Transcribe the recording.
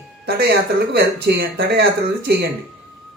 తటయాత్రలు చేయండి.